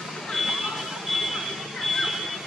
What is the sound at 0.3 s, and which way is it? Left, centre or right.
Vehicle, centre.